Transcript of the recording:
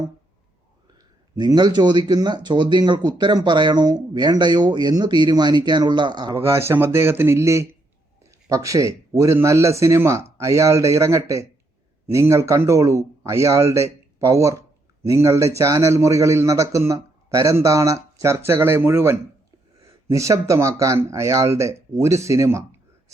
നിങ്ങൾ ചോദിക്കുന്ന ചോദ്യങ്ങൾക്ക് ഉത്തരം പറയണോ വേണ്ടയോ എന്ന് തീരുമാനിക്കാനുള്ള അവകാശം അദ്ദേഹത്തിനില്ലേ? പക്ഷേ ഒരു നല്ല സിനിമ അയാളുടെ ഇറങ്ങട്ടെ, നിങ്ങൾ കണ്ടോളൂ അയാളുടെ പവർ. നിങ്ങളുടെ ചാനൽ മുറികളിൽ നടക്കുന്ന തരംതാണ ചർച്ചകളെ മുഴുവൻ നിശബ്ദമാക്കാൻ അയാളുടെ ഒരു സിനിമ.